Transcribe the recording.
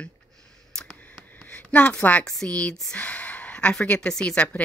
Not flax seeds. I forget the seeds I put